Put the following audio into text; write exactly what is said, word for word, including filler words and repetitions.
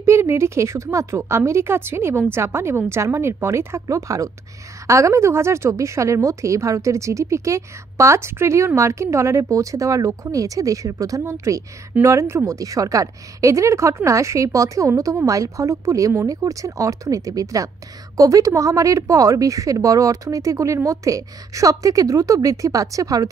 নিরিখে শুধুমাত্র আমেরিকা, চীন এবং জাপান এবং জার্মানির পরেই থাকল ভারত। আগামী দু হাজার চব্বিশ সালের মধ্যে ভারতের জিডিপিকে পাঁচ ট্রিলিয়ন মার্কিন ডলারে পৌঁছে দেওয়ার লক্ষ্য নিয়েছে দেশের প্রধানমন্ত্রী নরেন্দ্র মোদী সরকার। এদিনের ঘটনা সেই পথে অন্যতম মাইল ফলক বলে মনে করছেন অর্থনীতিবিদরা। কোভিড মহামারীর পর বিশ্বের বড় অর্থনীতিগুলির মধ্যে সবথেকে দ্রুত বৃদ্ধি পাচ্ছে ভারত।